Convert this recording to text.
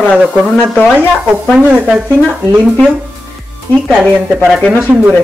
Con una toalla o paño de calcina limpio y caliente para que no se endurezca.